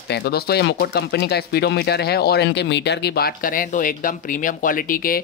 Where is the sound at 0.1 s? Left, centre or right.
Left.